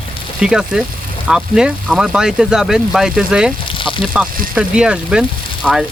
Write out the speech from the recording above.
ঠিক আছে, আপনি আমার বাড়িতে যাবেন, বাড়িতে যেয়ে আপনি পাসপোর্টটা দিয়ে আসবেন। আর